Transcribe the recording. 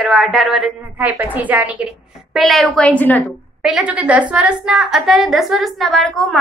કરવા, 18 વર્ષના થાય પછી જ આ નીકળે. પહેલાં એવું કંઈ જ નહોતું. પહેલાં જો કે 10 વર્ષના, અત્યારે 10 વર્ષના બાળકો.